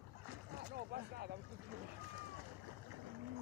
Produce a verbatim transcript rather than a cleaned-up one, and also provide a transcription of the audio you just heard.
Ah no, basta, perché.